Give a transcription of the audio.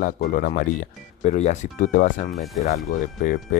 La color amarilla. Pero ya si tú te vas a meter algo de PvP.